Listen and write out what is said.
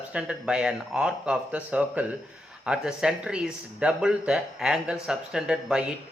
Subtended by an arc of the circle at the center is double the angle subtended by it.